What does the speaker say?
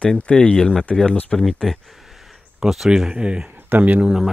Y el material nos permite construir también una